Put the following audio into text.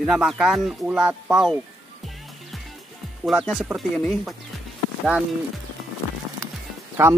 Dinamakan ulat pau. Ulatnya seperti ini dan kami.